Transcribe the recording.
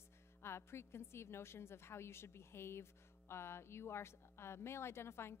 preconceived notions of how you should behave. You are a male identifying